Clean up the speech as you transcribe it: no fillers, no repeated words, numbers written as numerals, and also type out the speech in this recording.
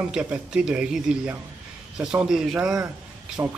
Capacité de résilience. Ce sont des gens qui sont